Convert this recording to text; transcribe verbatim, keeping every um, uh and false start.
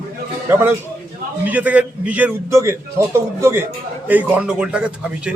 ব্যাপারে নিজে থেকে নিজের উদ্যোগে, শত উদ্যোগে এই গণ্ডগোলটাকে থামিয়েছে।